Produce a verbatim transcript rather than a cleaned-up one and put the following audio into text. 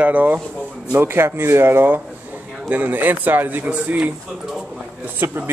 At all. No cap needed at all. Then in the inside, as you can see, the Super B.